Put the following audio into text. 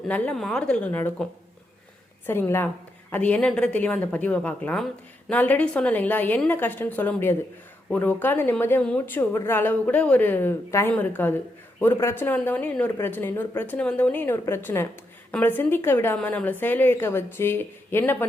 நல்ல மாறுதல்கள் நடக்கும். சரிங்களா? அது என்னன்றது தெளிவாக அந்த பதிவை பார்க்கலாம். நான் ஆல்ரெடி சொன்னேன் இல்லைங்களா, என்ன கஷ்டம்னு சொல்ல முடியாது. ஒரு உட்காந்து நிம்மதியாக மூச்சு விடுற அளவு கூட ஒரு டைம் இருக்காது. ஒரு பிரச்சனை வந்தவொடனே இன்னொரு பிரச்சனை, இன்னொரு பிரச்சனை வந்தவொடனே இன்னொரு பிரச்சனை. நம்மளை சிந்திக்க விடாமல் நம்மளை செயலிழக்க வச்சு என்ன